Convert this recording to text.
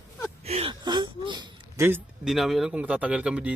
Guys, di namin alam kung tatagal kami dito.